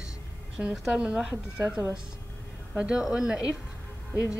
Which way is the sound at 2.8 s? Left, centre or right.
Centre.